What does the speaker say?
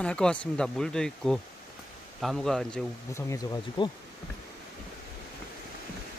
할 것 같습니다. 물도 있고 나무가 이제 무성해져 가지고.